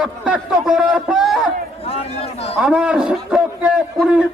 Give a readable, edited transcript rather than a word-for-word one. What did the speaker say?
রক্তাক্ত করার পর আমার শিক্ষককে পুলিশ।